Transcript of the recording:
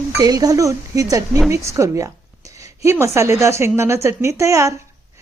तेल घालून ही चटणी मिक्स करूया. ही मसालेदार शेंगदाणा चटणी तयार.